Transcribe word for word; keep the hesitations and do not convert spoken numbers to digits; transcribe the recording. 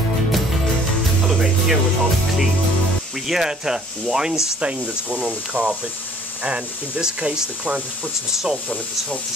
Hello there, here with Hot Clean. We're here at a wine stain that's gone on the carpet, and in this case the client has put some salt on it. The salt is